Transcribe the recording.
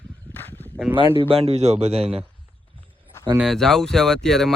અને માંડવી બાંડવી જો બધાને. અને જાવું છે હવે અત્યારે.